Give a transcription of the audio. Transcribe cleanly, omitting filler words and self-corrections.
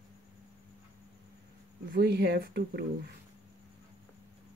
We have to prove.